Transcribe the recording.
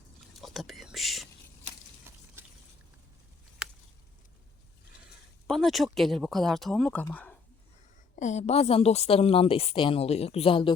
O da büyümüş. Bana çok gelir bu kadar tohumluk ama bazen dostlarımdan da isteyen oluyor. Güzel.